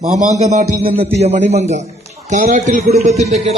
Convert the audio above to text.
മാമാങ്ക നാട്ടിൽ നിന്നെത്തിയ മണിമങ്ക, കാറാട്ടിൽ കുടുംബത്തിന്റെ.